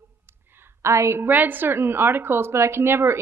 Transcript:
I read certain articles, but I could never